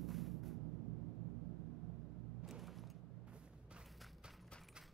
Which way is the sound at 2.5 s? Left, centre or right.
Centre.